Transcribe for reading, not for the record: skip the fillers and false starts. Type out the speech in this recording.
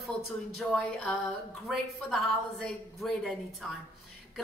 To enjoy, great for the holiday, great anytime.